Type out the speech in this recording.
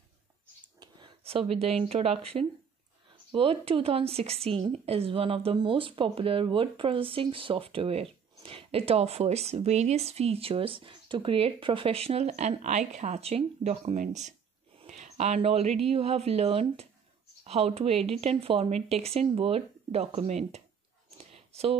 So with the introduction, Word 2016 is one of the most popular word processing software. It offers various features to create professional and eye-catching documents. And already you have learned how to edit and format text in Word document. So